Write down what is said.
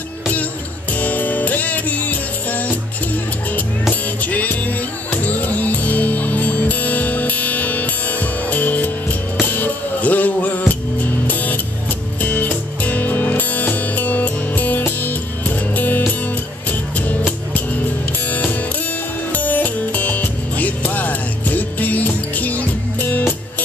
Good, baby, if I could change the world. If I could be king.